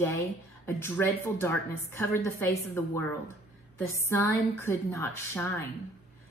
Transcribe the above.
Day, a dreadful darkness covered the face of the world. The sun could not shine.